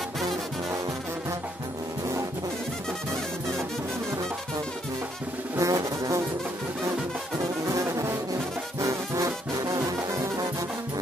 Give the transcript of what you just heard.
(no speech)